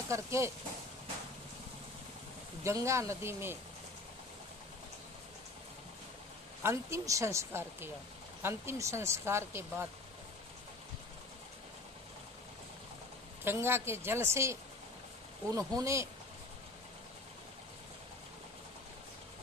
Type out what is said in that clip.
करके गंगा नदी में अंतिम संस्कार किया। अंतिम संस्कार के बाद गंगा के जल से उन्होंने।